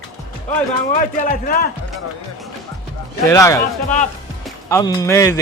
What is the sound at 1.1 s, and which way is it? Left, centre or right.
Speech, centre.